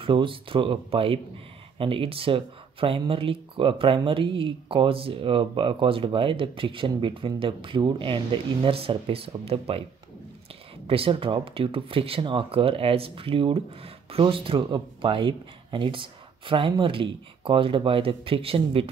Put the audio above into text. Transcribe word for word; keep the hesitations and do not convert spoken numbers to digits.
Flows through a pipe and it's uh, primarily uh, primary cause uh, caused by the friction between the fluid and the inner surface of the pipe. Pressure drop due to friction occur as fluid flows through a pipe and it's primarily caused by the friction between.